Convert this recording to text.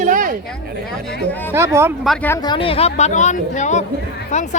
เลย ครับผมบัตรแข็งแถวนี้ครับ บัตรอ่อนแถวฝั่ง